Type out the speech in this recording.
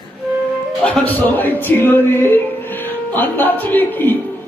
আর সবাই ছিল রে, আর নাচবে কি?